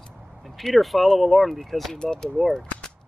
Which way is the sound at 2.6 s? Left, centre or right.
Centre.